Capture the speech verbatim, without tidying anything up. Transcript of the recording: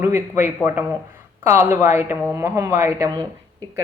బరువు ఎక్కువైపోవటము, కాళ్ళు వాయటము, మొహం వాయటము ఇక్కడ.